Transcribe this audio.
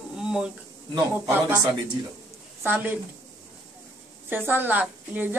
Mon, mon Non, parlons de papa. Samedi là. Samedi. C'est ça là. Il dit.